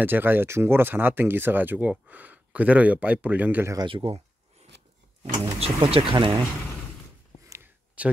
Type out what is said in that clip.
제가 중고로 사놨던 게 있어 가지고 그대로 이 파이프를 연결해 가지고 첫 번째 칸에.